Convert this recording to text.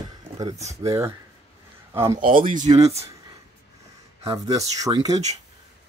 But it's there. All these units have this shrinkage.